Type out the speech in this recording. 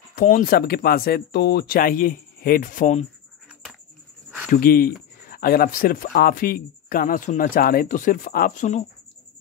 Phone सबके पास है तो चाहिए हेडफोन, क्योंकि अगर आप सिर्फ आप ही गाना सुनना चाह रहे हैं तो सिर्फ आप सुनो।